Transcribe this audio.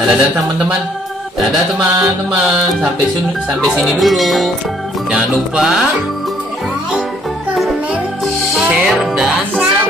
Dadah teman-teman. Dadah teman-teman. Sampai sini dulu. Jangan lupa like, comment, share dan